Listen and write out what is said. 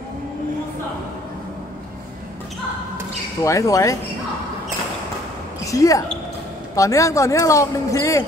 สวยสวย เชี่ย ต่อเนื่องต่อเนื่องหลอกหนึ่งที